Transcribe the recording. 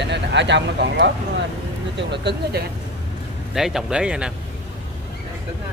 Ở trong nó còn lót, nói chung là cứng hết trơn. Đế chồng đế nha anh em.